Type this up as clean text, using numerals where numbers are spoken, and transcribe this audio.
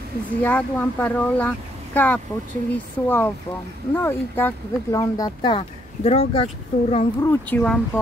Zjadłam parola capo, czyli słowo. No i tak wygląda ta droga, którą wróciłam po